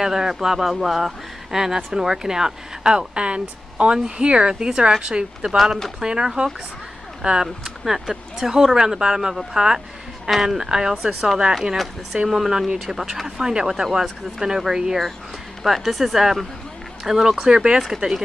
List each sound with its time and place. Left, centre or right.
0.0 s speech: centre
7.6 s speech: centre
12.1 s speech: centre
15.6 s speech: centre
17.7 s speech: centre